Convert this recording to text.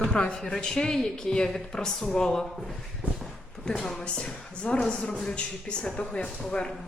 Фотографії речей, які я відпрасувала. Подивимось, зараз зроблю чи після того, як повернемо.